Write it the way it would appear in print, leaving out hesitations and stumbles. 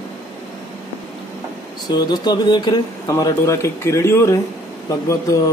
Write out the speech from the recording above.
सो दोस्तों अभी देख रहे हैं हमारा डोरा केक रेडी हो रहे हैं, लगभग।